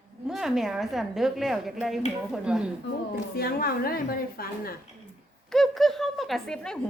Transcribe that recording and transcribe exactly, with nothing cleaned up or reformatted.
เมื่อแม่ว่าซั่นเดึกแล้วอยากไล่หูเพิ่นว่า เป็นเสียงเว้าเลยบ่ได้ฝันน่ะ คือคือเฮามากระซิบในหู